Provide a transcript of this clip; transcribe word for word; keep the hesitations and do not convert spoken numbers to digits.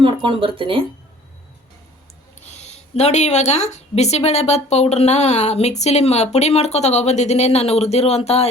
ಮಾಡ್ಕೊಂಡು ಬರ್ತೀನಿ. ನೋಡಿ, ಇವಾಗ ಬಿಸಿಬೇಳೆಬಾತ್ ಪೌಡ್ರನ್ನ ಮಿಕ್ಸಿಲಿ ಮ ಪುಡಿ ಮಾಡ್ಕೊ ತೊಗೊಬಂದಿದ್ದೀನಿ. ನಾನು ಹುರಿದಿರುವಂಥ.